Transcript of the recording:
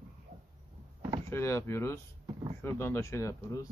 Şöyle yapıyoruz. Şuradan da şöyle yapıyoruz.